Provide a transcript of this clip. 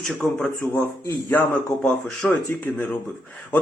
Працював, і ями копав, і що я тільки не робив.